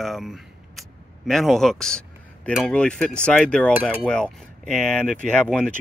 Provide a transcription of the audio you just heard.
manhole hooks. They don't really fit inside there all that well. And if you have one that you